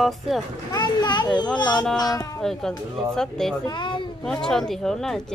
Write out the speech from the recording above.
Xưa ở món lo nó ở còn sắp tế xưa món chọn thì hấu nè.